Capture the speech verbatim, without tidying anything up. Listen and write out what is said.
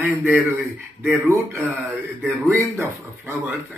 And they, they root, uh, they ruin the flowers.